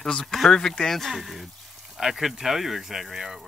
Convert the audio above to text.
It was a perfect answer, dude. I could tell you exactly how it works.